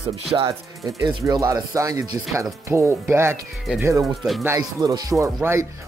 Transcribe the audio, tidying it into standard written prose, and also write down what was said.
Some shots, and Israel Adesanya just kind of pulled back and hit him with a nice little short right.